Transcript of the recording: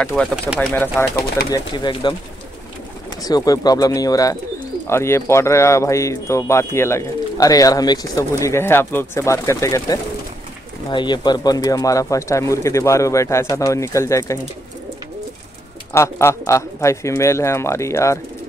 हुआ तब से भाई मेरा सारा कबूतर भी एक्टिव है एकदम, किसी को कोई प्रॉब्लम नहीं हो रहा है। और ये पाउडर का भाई तो बात ही अलग है। अरे यार हम एक चीज़ तो भूल ही गए आप लोग से बात करते करते, भाई ये परपन भी हमारा फर्स्ट टाइम उड़ के दीवार पे बैठा है, ऐसा ना हो निकल जाए कहीं। आ आ आ भाई फीमेल है हमारी यार।